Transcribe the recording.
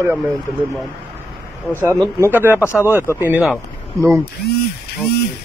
Obviamente, mi hermano. O sea, ¿nunca te había pasado esto a ti ni nada? Nunca. Okay.